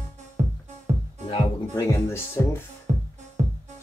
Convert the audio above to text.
Now we can bring in the synth.